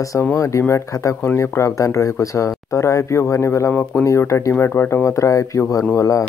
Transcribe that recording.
सम्म डिम्याट खाता खोल्ने प्रावधान रहेको छ। तर आइपिओ भर्ने बेलामा कुनै एउटा डिम्याटबाट मात्र आइपिओ भर्नुहोला।